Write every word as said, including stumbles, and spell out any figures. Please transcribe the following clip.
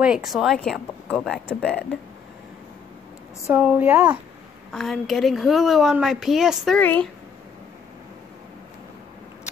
Awake, so I can't go back to bed. So yeah, I'm getting Hulu on my P S three.